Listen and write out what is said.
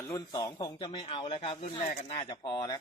รุ่นสองคงจะไม่เอาแล้วครับ รุ่นแรกก็น่าจะพอแล้ว